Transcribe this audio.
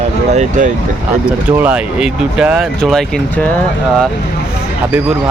জোড়া এইটা এইটা। আচ্ছা, জোড়াই, এই দুটা জোড়াই কিনছে হাবিবুর।